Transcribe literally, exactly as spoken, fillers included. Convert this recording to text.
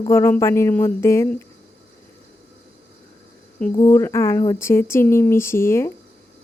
গরম পানির মধ্যে গুড় আর হচ্ছে চিনি মিশিয়ে।